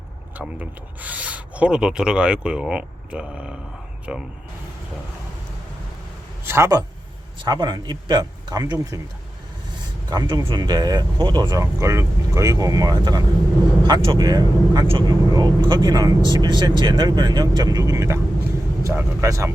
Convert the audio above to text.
감중투 호로도 들어가 있고요. 자, 좀 4번은 입변 감중투입니다. 감중투인데 호도 좀 거이고 뭐 하여튼 한쪽이고요. 크기는 11cm에 넓이는 0.6입니다. 자, 가까이서 한번.